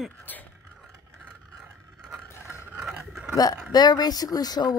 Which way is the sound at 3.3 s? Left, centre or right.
Left.